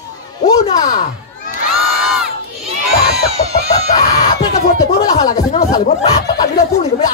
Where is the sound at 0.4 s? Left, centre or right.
Centre.